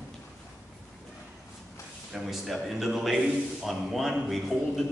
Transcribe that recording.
Then we step into the lady on one, we hold the